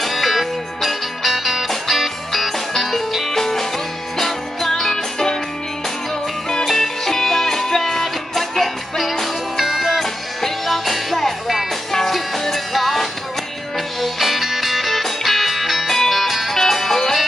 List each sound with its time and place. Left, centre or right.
0.0 s music: centre
3.3 s music: centre
4.9 s music: centre
6.6 s music: centre
10.0 s music: centre
15.9 s music: centre